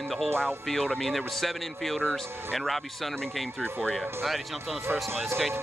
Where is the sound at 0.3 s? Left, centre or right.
Right.